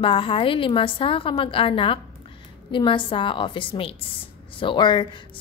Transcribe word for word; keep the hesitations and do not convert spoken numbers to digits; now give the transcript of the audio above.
Bahay, lima sa kamag-anak, lima sa office mates. So, or